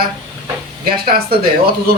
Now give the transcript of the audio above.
গ্যাসটা আসতে দে, অত জোরে।